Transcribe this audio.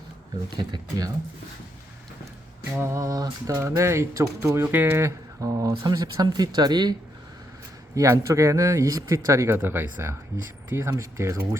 이렇게 됐고요. 그 다음에 이쪽도 이게 33T짜리, 이 안쪽에는 20T짜리가 들어가 있어요. 20T, 30T에서.